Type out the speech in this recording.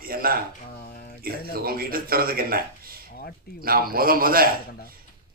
ஏன்னா உங்ககிட்ட சொல்றதுக்கு என்ன, நான் முத முத.